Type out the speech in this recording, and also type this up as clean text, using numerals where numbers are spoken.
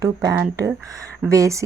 Pant వేసి.